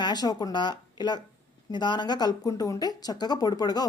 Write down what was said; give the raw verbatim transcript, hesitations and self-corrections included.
Mash అవ్వకుండా ఇలా నిదానంగా కలుపుకుంటూ ఉంటే చక్కగా పొడి పొడిగా.